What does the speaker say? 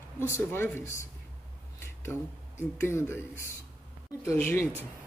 Você vai vencer. Então, entenda isso. Muita gente